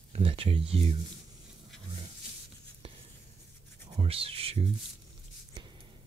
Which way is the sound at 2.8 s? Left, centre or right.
Centre.